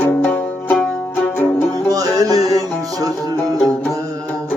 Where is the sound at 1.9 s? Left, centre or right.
Right.